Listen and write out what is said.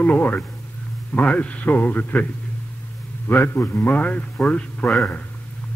Lord my soul to take. That was my first prayer.